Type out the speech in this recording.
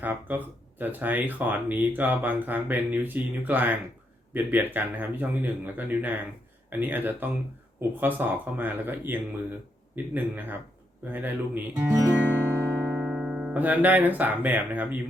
ครับก็จะใช้คอร์ดนี้ก็บางครั้งเป็นนิ้วชี้นิ้วกลางเบียดเบียดกันนะครับที่ช่องที่ 1 แล้วก็นิ้วนาง อันนี้อาจจะต้องหุบข้อศอกเข้ามาแล้วก็เอียงมือนิดนึงนะครับ เพื่อให้ได้รูปนี้ เพราะฉะนั้นได้ทั้ง 3 แบบนะครับ E